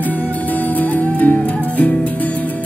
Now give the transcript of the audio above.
(no speech)